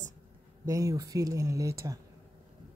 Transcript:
Then you fill in later.